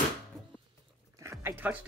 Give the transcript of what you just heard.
I touched